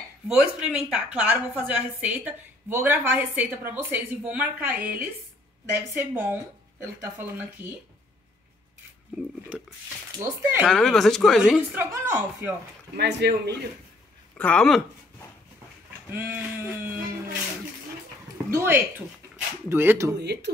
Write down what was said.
Vou experimentar, claro, vou fazer a receita. Vou gravar a receita pra vocês e vou marcar eles. Deve ser bom, pelo que tá falando aqui. Gostei. Caramba, é bastante coisa, hein? Estrogonofe, ó. Mas vê o milho? Calma. Dueto. Dueto? Dueto?